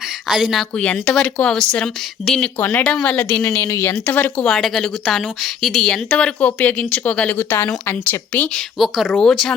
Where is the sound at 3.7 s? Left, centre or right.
Left.